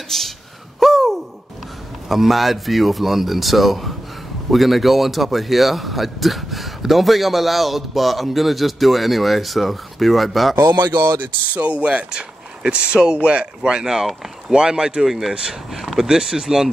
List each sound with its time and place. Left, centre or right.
0.1 s speech: centre
0.7 s hoot: centre
2.0 s a man's voice: centre
11.5 s speech: right
15.0 s speech: centre
16.0 s speech: centre